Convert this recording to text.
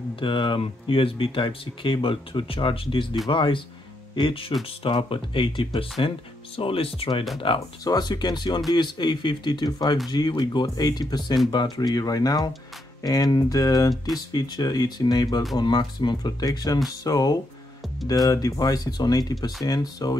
The USB Type-C cable to charge this device, it should stop at 80%. So let's try that out. So as you can see on this A52 5G, we got 80% battery right now, and this feature is enabled on maximum protection. So the device is on 80%, so